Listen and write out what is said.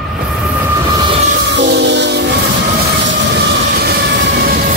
(no speech)